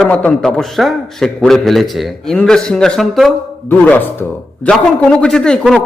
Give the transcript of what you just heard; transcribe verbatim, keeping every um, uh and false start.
মতন তপস্যা সে করে ফেলেছে। ইন্দ্রের সিংহাসন তো দূরস্থ। যখন কোনো কিছুতেই কোনো।